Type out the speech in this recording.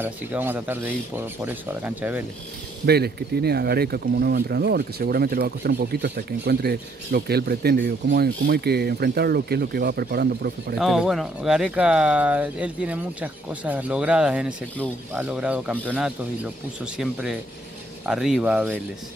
Así que vamos a tratar de ir por eso a la cancha de Vélez. Vélez, que tiene a Gareca como nuevo entrenador, que seguramente le va a costar un poquito hasta que encuentre lo que él pretende. Digo, ¿cómo hay que enfrentarlo? ¿Qué es lo que va preparando, profe, para este Vélez? Bueno, Gareca, él tiene muchas cosas logradas en ese club, ha logrado campeonatos y lo puso siempre arriba a Vélez.